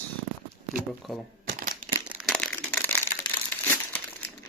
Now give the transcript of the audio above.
Bir bakalım.